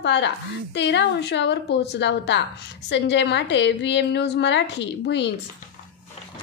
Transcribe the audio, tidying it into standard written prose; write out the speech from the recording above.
पारा 13 अंशावर पोहोचला होता. Sanjay Mate, VM news Marathi, Bhuinj.